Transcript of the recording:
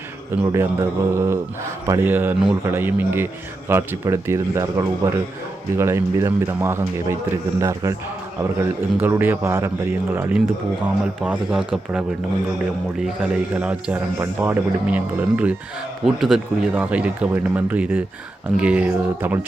எங்களுடைய அந்த பழைய நூல்களையும் இங்கே காட்சிப்படுத்தி இருந்தார்கள். ஒவ்வொரு இதுகளையும் விதம் விதமாக அங்கே வைத்திருக்கின்றார்கள். அவர்கள் எங்களுடைய பாரம்பரியங்கள் அழிந்து போகாமல் பாதுகாக்கப்பட வேண்டும். எங்களுடைய மொழி, கலை, கலாச்சாரம், பண்பாடு விழுமியங்கள் என்று போற்றுதற்குரியதாக இருக்க வேண்டும் என்று இது அங்கே தமிழ்.